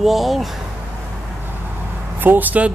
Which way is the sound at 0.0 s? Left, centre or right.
Centre.